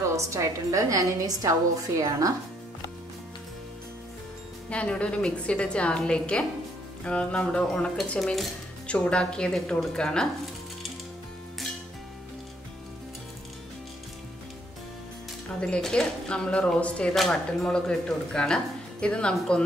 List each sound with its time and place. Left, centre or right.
0.1 s a woman's voice: right
4.6 s speech: centre
8.2 s speech: centre
8.8 s speech: centre
15.6 s speech: centre